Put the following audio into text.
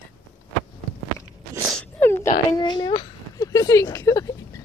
I'm dying right now. Is it good?